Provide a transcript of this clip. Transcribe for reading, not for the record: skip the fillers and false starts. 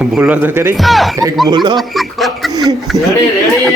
બોલો તો ખરી, કંઈક બોલો. Ready ready.